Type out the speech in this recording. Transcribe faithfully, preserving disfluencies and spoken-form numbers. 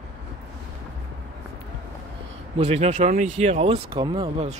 Muss ich noch schauen, wie ich hier rauskomme, aber es